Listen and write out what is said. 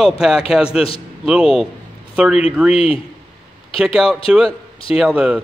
ULPak has this little 30-degree kick out to it. See how the